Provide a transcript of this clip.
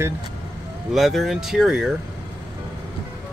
Leather interior.